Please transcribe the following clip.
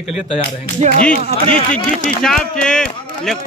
के लिए तैयार रहेंगे। जिस हिसाब से।